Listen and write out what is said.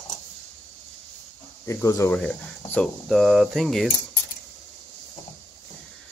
It goes over here. So the thing is,